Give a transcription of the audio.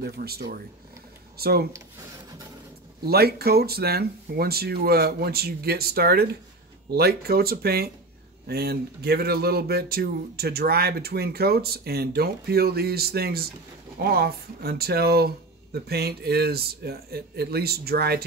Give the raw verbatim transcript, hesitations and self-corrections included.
Different story. So light coats then, once you uh, once you get started, light coats of paint, and give it a little bit to, to dry between coats, and don't peel these things off until the paint is uh, at, at least dry.